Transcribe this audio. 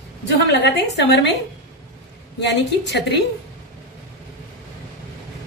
जो हम लगाते हैं समर में, यानी कि छतरी।